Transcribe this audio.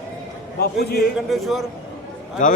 Bapuji. Nilkantheshwar.